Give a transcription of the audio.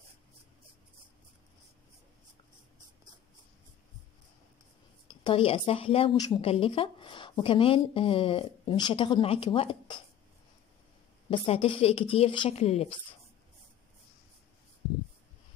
طريقة سهلة ومش مكلفة، وكمان مش هتاخد معاكي وقت، بس هتفرق كتير في شكل اللبس.